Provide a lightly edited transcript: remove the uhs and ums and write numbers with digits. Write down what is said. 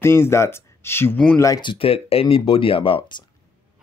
Things that she won't like to tell anybody about.